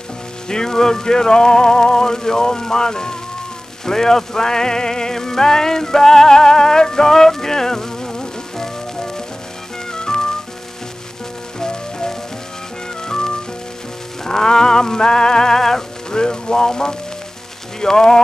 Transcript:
She will get all your money, play a same man back again. Now, married woman, she